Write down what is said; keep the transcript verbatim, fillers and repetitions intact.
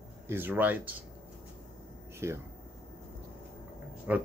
Is right here.